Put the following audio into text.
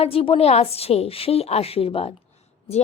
জীবনে আসছে সেই আশীর্বাদ যে।